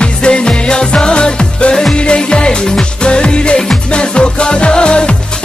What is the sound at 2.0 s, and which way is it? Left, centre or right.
Music, left.